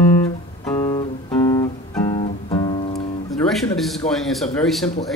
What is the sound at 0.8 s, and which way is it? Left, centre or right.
Guitar, centre.